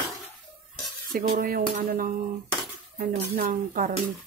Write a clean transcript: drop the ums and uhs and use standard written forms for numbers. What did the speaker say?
Siguro yung ano ng karne.